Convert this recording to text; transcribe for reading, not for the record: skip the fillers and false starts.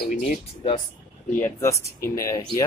We need just we adjust in here.